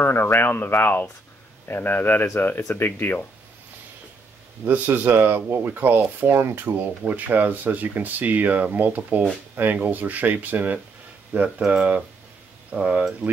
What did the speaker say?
Turn around the valve, and that is it's a big deal. This is what we call a form tool, which has, as you can see, multiple angles or shapes in it that